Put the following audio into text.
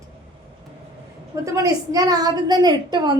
മുത്തുമണീസ്, ഞാൻ ആദ്യം തന്നെ ഇട്ട് വന്നു.